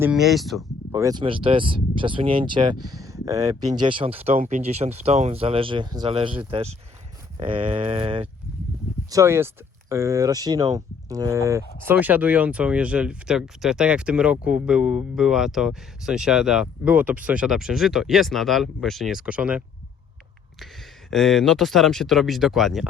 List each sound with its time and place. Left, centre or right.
0.0 s speech: centre
0.9 s speech: centre
21.1 s speech: centre